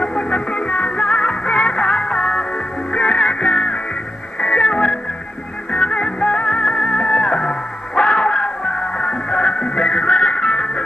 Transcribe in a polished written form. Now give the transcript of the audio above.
Puerta ciérrala, ciérrala, cierra ya, que ahora.